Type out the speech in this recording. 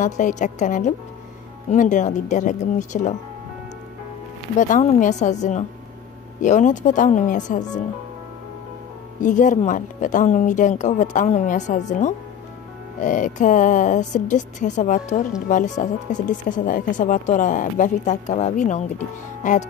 ላይ የጨከነ ልብ ምንድነው ሊደረግ የሚችለው? በጣም ነው የሚያሳዝነው። የእውነት በጣም ነው የሚያሳዝነው። ይገርማል። በጣም ነው የሚደንቀው። በጣም ነው የሚያሳዝነው። ከ6 ከ7 ወር ባልሳሳት ከ6 ከ7 ወር በፊት አካባቢ ነው እንግዲህ አያት።